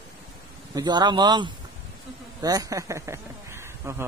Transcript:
Nuju arameng. Teh.